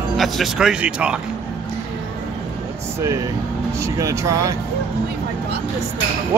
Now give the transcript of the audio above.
That's just crazy talk. Let's see. Is she gonna try? I can't believe I got this though.